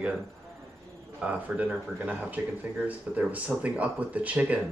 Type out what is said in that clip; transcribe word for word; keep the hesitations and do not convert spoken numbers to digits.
Again. Uh, for dinner, we're gonna have chicken fingers, but there was something up with the chicken.